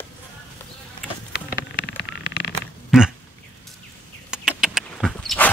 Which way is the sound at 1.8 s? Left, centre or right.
Left.